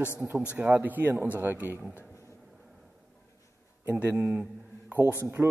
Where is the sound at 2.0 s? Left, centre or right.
Left.